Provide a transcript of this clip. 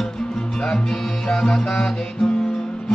Sakira gata deidun.